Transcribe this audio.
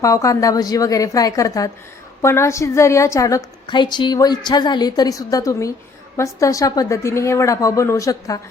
पाव, कांदा भजी वगैरे फ्राय करतात, पण अशीच जरी अचानक खायची व इच्छा झाली तरीसुद्धा तुम्ही मस्त अशा पद्धतीने हे वडापाव बनवू शकता.